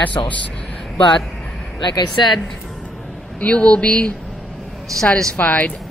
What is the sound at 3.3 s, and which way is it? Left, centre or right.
Speech, left.